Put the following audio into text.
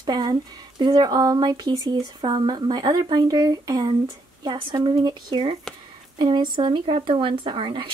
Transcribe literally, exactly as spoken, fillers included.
Span. These are all my P Cs from my other binder, and yeah, so I'm moving it here. Anyways, so let me grab the ones that aren't actually.